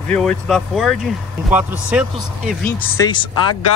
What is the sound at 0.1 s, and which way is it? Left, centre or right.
Speech, centre.